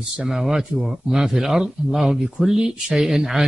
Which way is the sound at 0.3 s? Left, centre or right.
Centre.